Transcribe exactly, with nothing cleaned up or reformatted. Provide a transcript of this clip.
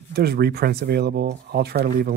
There's reprints available. I'll try to leave a